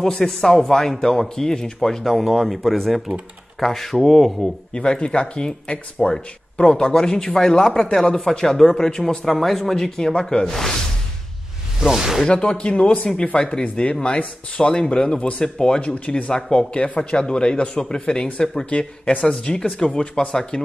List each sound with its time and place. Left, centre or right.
0.0 s speech: centre
4.7 s speech: left
11.8 s speech: centre
12.3 s speech: left
16.5 s speech: left
18.7 s speech: left